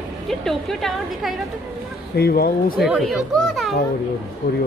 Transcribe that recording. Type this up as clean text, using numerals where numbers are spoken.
ये Tokyo tower दिखाई रहा था। नहीं, वो साइड। हाँ, ओरियो।